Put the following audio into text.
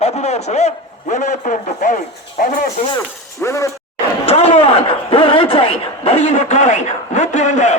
11 second 72 point 11 second 70. ஜாம்பவான் வருகின்ற காலை 102.